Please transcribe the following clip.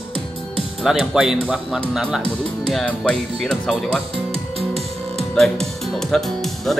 Lát em quay bác nán lại một chút nha, em quay phía đằng sau cho bác. Đây, nội thất rất.